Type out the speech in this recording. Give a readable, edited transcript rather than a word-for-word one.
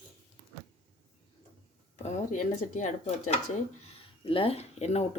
இப்போ எண்ணெய் சட்டியை அடுப்பில் வச்சாச்சு. இதில் எண்ணெய் விட்டு.